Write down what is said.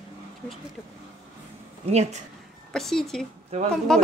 Смешной такой. Нет. Спасите. Да вас двое.